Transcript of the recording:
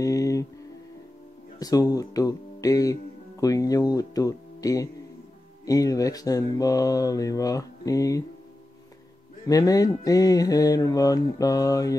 Suututtiin, kun juututtiin Ilveksen maalivahtiin. Me mentiin Hervantaan.